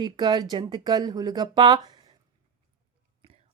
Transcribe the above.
Shekhar Jantakal Hulugappa.